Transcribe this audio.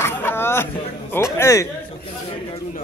Oh, hey.